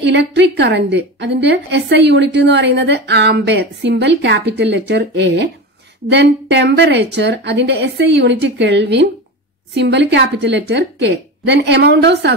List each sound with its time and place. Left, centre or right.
0.0 s a woman's voice: right